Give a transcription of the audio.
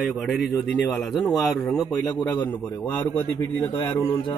यो घडेरी जो दिनेवाला छन् उहाँहरूसँग पहिला कुरा गर्नु पर्यो। उहाँहरू कति फिट दिन तयार हुनुहुन्छ।